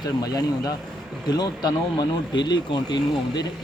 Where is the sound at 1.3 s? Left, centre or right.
Left.